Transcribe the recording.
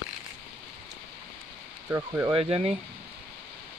Trochu je ojedený.